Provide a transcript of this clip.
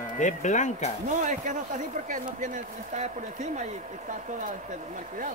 Es blanca. No, es que eso está así porque no tiene, está por encima y está toda mal cuidada.